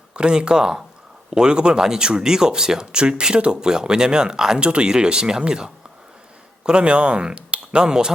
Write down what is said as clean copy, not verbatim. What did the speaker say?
그러니까 월급을 많이 줄 리가 없어요. 줄 필요도 없고요. 왜냐면 안 줘도 일을 열심히 합니다. 그러면 난 뭐